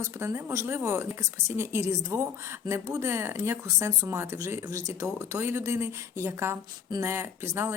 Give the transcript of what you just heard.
Господа неможливо, ніяке спасіння і Різдво не буде ніякого сенсу мати в житті тої людини, яка не пізнала.